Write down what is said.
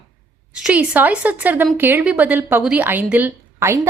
ஸ்ரீ சாய் சத்சரிதம் கேள்வி பதில் பகுதி 5இல்.